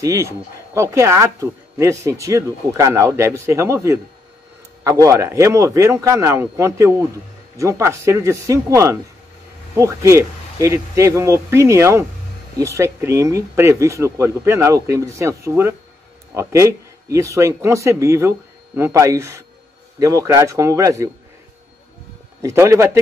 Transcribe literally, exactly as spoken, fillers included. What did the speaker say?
Racismo, qualquer ato nesse sentido, o canal deve ser removido. Agora, remover um canal, um conteúdo de um parceiro de cinco anos, porque ele teve uma opinião, isso é crime previsto no Código Penal, é o crime de censura, ok? Isso é inconcebível num país democrático como o Brasil. Então ele vai ter